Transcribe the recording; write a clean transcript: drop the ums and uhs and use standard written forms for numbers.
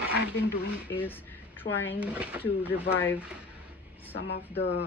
I've been doing is trying to revive some of the